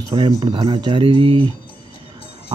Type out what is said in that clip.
स्वयं प्रधानाचार्य जी।